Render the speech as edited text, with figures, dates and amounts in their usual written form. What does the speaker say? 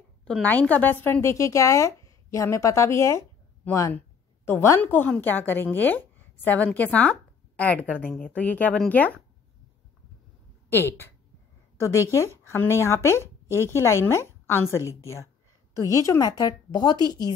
तो 9 का best friend देखिए क्या है, ये हमें पता भी है 1। तो 1 को हम क्या करेंगे, 7 के साथ ऐड कर देंगे, तो ये क्या बन गया 8। तो देखिए हमने यहाँ पे एक ही लाइन में आंसर लिख दिया। तो ये जो मेथड बहुत ही ईजी।